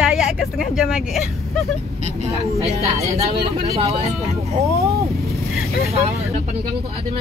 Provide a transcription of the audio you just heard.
Ayak ke setengah jam lagi. Saya tak, ya dah dah bawa. Oh. Bawa depan gang tu ada.